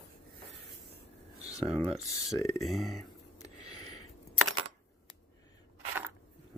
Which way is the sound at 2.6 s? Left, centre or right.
Centre.